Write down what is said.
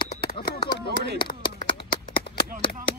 That's what I'm talking about, baby.